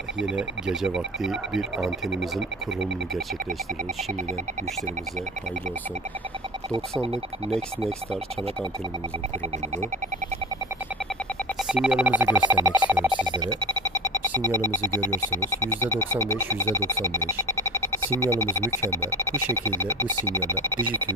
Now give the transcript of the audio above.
Yine gece vakti bir antenimizin kurulumunu gerçekleştiriyoruz. Şimdiden müşterimize hayırlı olsun. 90'lık Next Nexstar çanak antenimizin kurulumunu. Sinyalimizi göstermek istiyorum sizlere. Sinyalimizi görüyorsunuz. %95, %95. Sinyalimiz mükemmel. Bu şekilde bu sinyalle Digitürk.